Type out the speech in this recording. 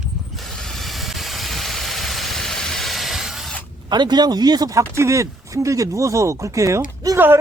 아니 그냥 위에서 박지 왜 힘들게 누워서 그렇게 해요? 네가.